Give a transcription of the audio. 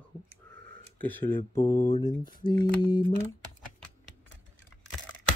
Que se le pone encima.